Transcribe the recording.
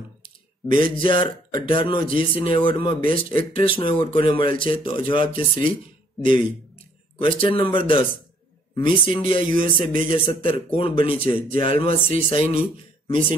2018નો ઝી સિને એવોર્ડમાં best એક્ટ્રેસનો award કોને મળેલ છે? તો જવાબ છે શ્રી દેવી. Question number 10, miss India USA 2017 કોણ બની છે? જે હાલમાં શ્રી સાઈની મિસ.